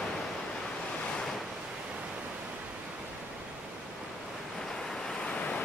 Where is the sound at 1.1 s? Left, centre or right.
Centre.